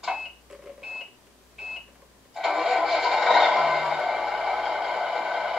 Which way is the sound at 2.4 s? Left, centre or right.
Centre.